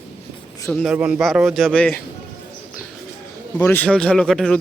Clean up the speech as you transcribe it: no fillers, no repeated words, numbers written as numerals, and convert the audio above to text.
সুন্দরবন 12 যাবে বরিশাল ঝালকাঠির।